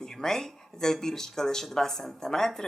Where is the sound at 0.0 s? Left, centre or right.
Centre.